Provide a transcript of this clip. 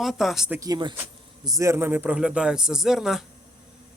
З такими зернами, проглядаються зерна.